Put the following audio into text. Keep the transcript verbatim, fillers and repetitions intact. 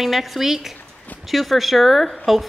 Next week, two for sure, hopefully.